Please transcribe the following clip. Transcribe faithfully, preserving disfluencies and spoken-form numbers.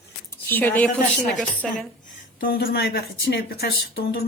Şimdi Şöyle yapılışını da arkadaşlar, gösterelim. Dondurmayı bak, içine bir kaşık dondurma.